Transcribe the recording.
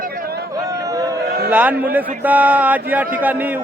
लहान मुले सुद्धा आज या ठिकाणी.